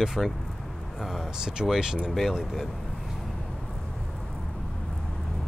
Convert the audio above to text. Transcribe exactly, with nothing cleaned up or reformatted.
Different uh, situation than Bailey did.